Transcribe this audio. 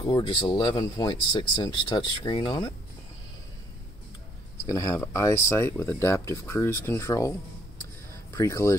Gorgeous 11.6 inch touchscreen on it. It's going to have EyeSight with adaptive cruise control, pre-collision.